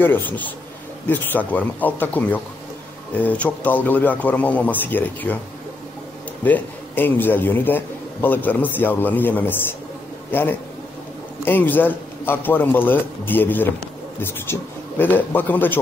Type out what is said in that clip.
Görüyorsunuz. Diskus akvaryumu. Altta kum yok. Çok dalgalı bir akvaryum olmaması gerekiyor. Ve en güzel yönü de balıklarımız yavrularını yememesi. Yani en güzel akvaryum balığı diyebilirim diskus için. Ve de bakımı da çok.